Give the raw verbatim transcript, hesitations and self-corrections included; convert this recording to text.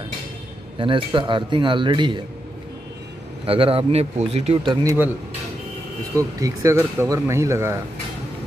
यानी इस पर अर्थिंग ऑलरेडी है। अगर आपने पॉजिटिव टर्मिनल इसको ठीक से अगर कवर नहीं लगाया।